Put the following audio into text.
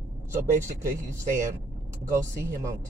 So basically he's saying, go see him on